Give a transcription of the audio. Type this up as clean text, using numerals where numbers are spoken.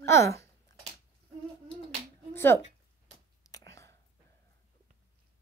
So.